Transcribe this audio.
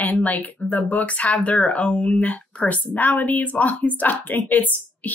And like the books have their own personalities while he's talking. It's